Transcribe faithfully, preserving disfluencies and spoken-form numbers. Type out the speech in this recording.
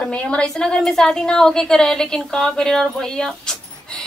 में हमरा ऐसना घर में शादी ना होके के रहे, लेकिन का करे और भैया।